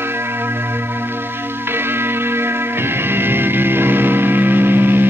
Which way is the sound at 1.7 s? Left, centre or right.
Right.